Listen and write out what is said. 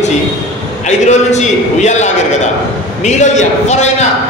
5 రోజుల నుంచి ఉయ్యాలు లాగారు కదా, మీలో ఎవరైనా